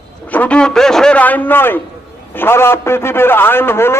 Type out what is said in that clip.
শুধু দেশের আইন নয়, সারা পৃথিবীর আইন হলো।